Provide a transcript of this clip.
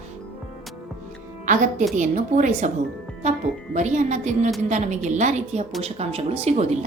ಅಗತ್ಯತೆಯನ್ನು ಪೂರೈಸಬಹುದು. ತಪ್ಪು. ಬರೀ ಅನ್ನ ತಿನ್ನೋದ್ರಿಂದ ನಮಗೆ ಎಲ್ಲ ರೀತಿಯ ಪೋಷಕಾಂಶಗಳು ಸಿಗೋದಿಲ್ಲ.